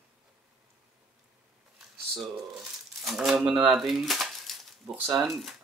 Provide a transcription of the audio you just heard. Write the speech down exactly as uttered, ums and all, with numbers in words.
So, ang una muna natin buksan.